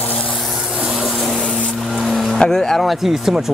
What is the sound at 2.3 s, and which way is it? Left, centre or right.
Speech, centre.